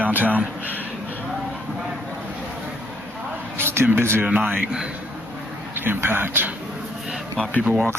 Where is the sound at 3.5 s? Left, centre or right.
Right.